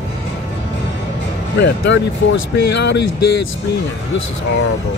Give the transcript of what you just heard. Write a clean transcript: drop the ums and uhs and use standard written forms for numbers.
We had 34 spins, all these dead spins. This is horrible.